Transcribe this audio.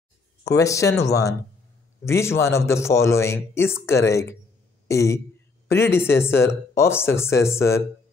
Question 1. Which one of the following is correct? A. Predecessor of successor.